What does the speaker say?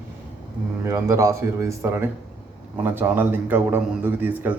మీరందరూ ఆశీర్వదిస్తారని మన ఛానల్ని ఇంకా కూడా ముందుకు తీసుకెళ్తారని.